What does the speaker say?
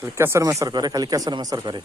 ক্যাসার ম্যাসার করে, খালি ক্যাসার ম্যাসার করে।